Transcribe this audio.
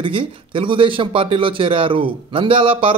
తిరిగి తెలుగుదేశం పార్టీలో చేరారు. నంద్యాల.